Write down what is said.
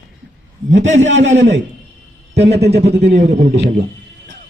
इथे जे आज आले नाही त्यांना त्यांच्या पद्धतीने येऊ दे पोलीस स्टेशनला.